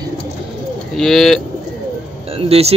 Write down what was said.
ये देसी।